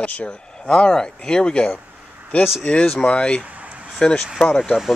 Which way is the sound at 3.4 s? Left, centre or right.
Right.